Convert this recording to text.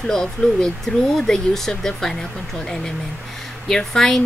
Flow of fluid through the use of the funnel control element. Your